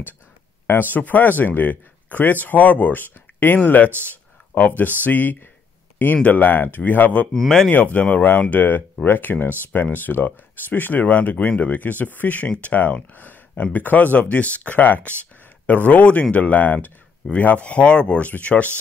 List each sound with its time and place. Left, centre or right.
0.7 s speech: left
7.3 s speech: centre
7.7 s speech: left